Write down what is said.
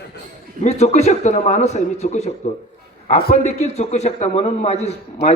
मी चुकू शकतो ना, माणूस आहे, मी चुकू शकतो. आपण देखील चुकू शकता. म्हणून माझी.